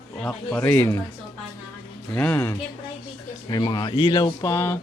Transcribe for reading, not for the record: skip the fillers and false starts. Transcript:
Lock pa rin. Ayan. May mga ilaw pa.